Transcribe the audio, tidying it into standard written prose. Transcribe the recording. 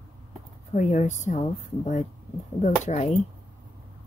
for yourself, but we'll try.